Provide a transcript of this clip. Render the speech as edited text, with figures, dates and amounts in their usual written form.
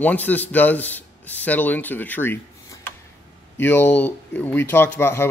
Once this does settle into the tree, we talked about how